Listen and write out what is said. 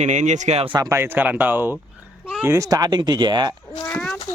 నేనేం చేసి సంపాదించుకోవాలంటావు? ఇది స్టార్టింగ్ తీగే.